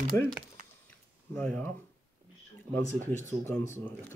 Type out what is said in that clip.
Bild. Naja, man sieht nicht so ganz so.